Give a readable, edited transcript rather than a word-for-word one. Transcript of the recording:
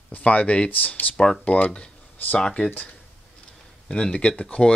The 5/8 spark plug socket, and then to get the coil.